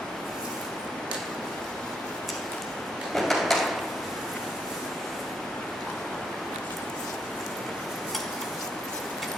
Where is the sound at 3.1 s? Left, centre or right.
Centre.